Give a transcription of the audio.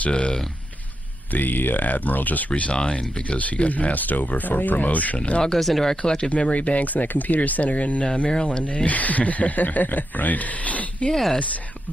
The admiral just resigned because he got passed over for promotion. It all goes into our collective memory banks in the computer center in Maryland, eh? Right. Yes.